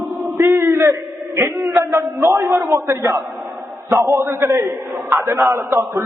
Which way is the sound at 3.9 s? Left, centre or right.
Right.